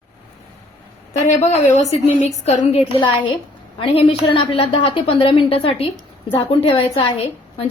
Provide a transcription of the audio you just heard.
तर हे बघा, व्यवस्थित मी मिक्स करून घेतलेलं आहे आणि हे मिश्रण आपल्याला 10 ते 15 मिनिटासाठी झाकून ठेवायचं आहे. म्हणजे.